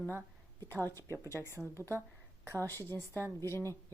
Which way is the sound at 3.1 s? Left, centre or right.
Right.